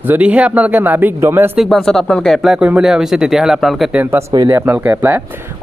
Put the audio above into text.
যদিহে আপোনালোকে নাবিক ডমেষ্টিক ব্ৰাঞ্চত আপোনালোকে এপ্লাই কৰিম বুলি ভাবিছে, তেতিয়াহ'লে আপোনালোকে 10 পাছ কৰিলে আপোনালোকে এপ্লাই।